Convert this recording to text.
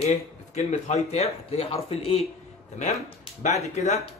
إيه؟ في كلمة high tap هتلاقي حرف ال A، تمام. بعد كده.